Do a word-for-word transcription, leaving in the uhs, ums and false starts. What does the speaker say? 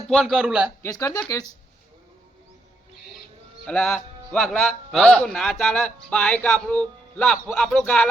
Phone કરું લા. Case કર દે કેસ. અલા વાઘલા, હા. આવું તો ના ચાલે. બાઈક આપણું, લાફ આપણો ગાલ.